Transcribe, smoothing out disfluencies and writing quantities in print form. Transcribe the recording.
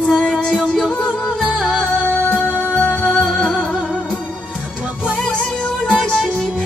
再将阮人。我回首来时。